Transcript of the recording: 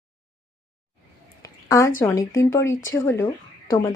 আজ অনেকদিন পর ইচ্ছে হলো তোমাদের।